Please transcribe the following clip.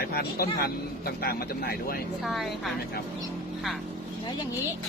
ายพันธุ์ต้นพันธุ์ต่างๆ มาจำหน่ายด้วย ใช่ค่ะ ใช่ไหมครับ ค่ะ แล้วอย่างนี้